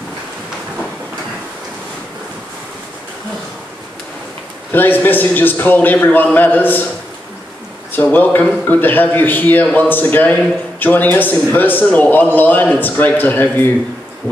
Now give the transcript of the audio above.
Today's message is called Everyone Matters. So welcome, good to have you here once again, joining us in person or online. It's great to have you.